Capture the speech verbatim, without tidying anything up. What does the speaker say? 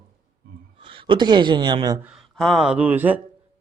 어떻게 하셨냐면 하나, 둘, 셋.